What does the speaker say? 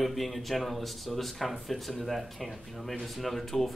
Of being a generalist, so this kind of fits into that camp. You know, maybe it's another tool.